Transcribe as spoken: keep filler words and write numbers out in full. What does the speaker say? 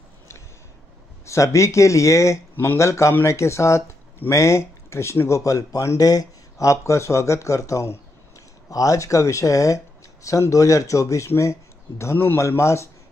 सभी के लिए मंगल कामना के साथ मैं कृष्ण गोपाल पांडे आपका स्वागत करता हूं। आज का विषय है सन दो हज़ार चौबीस में धनु मलमास।